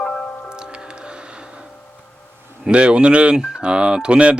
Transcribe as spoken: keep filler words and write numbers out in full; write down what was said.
네, 오늘은 아, 돈에